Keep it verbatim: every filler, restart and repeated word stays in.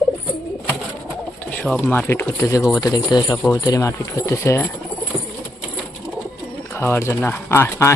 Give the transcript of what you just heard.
তো সব মারপিট করতেছে কবুতর, দেখতেছে সব কবুতরই মারপিট করতেছে খাওয়ার জন্য। আয় আয়।